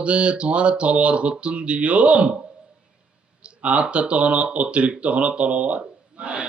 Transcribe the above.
দে, তোঁয়ারে তলোয়ার হত্তুন দিয়ুম? আঁত্তে তো হনো অতিরিক্ত হনো তলোয়ার।